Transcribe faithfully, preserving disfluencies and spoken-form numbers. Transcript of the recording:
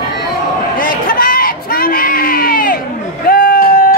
Yeah, come on, Tommy! Go!